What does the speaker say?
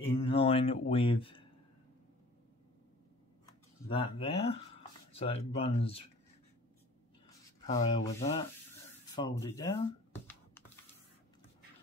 In line with that there, so it runs parallel with that. Fold it down.